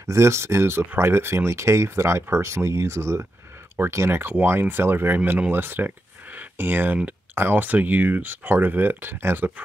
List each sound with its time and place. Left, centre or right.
0.0 s speech: right